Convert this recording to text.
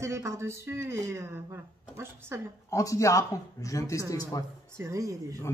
Télé par-dessus et voilà. Moi, je trouve ça bien. Antidérapant. Je viens de tester exprès. C'est rayé déjà.